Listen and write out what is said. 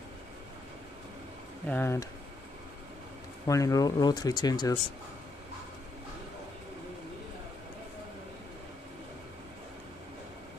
And only row 3 changes.